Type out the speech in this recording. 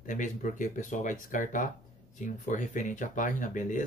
Até mesmo porque o pessoal vai descartar se não for referente à página, beleza?